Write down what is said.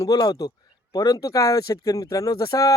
लावतो. परंतु काय आहे शेतकरी मित्रांनो, जसा